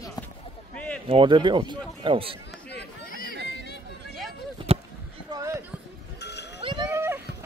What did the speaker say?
Ovde je bio aut. Evo se.